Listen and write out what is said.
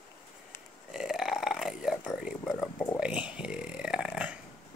Yeah, he's a pretty little boy. Yeah.